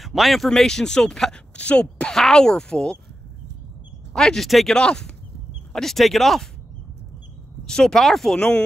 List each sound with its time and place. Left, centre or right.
0.0 s speech: centre
0.5 s speech: centre
4.1 s speech: centre
4.5 s speech: centre
4.7 s speech: centre
7.6 s speech: centre